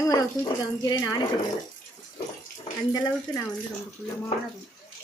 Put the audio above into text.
தூக்கி காமிக்கிறேன், நானே தெரியலை. அந்த அளவுக்கு நான் வந்து ரொம்ப குள்ளமான பொண்ணு.